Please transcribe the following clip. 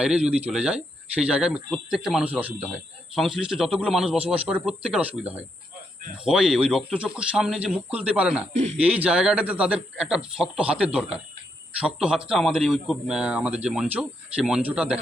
বাইরে যদি চলে যায়, সেই জায়গায় প্রত্যেকটা মানুষের অসুবিধা হয়। সংশ্লিষ্ট যতগুলো মানুষ বসবাস করে প্রত্যেকের অসুবিধা হয়। ভয়ে ওই রক্তচক্ষুর সামনে যে মুখ খুলতে পারে না, এই জায়গাটাতে তাদের একটা শক্ত হাতের দরকার। শক্ত হাতটা আমাদের এই ঐক্য, আমাদের যে মঞ্চ, সেই মঞ্চটা দেখা।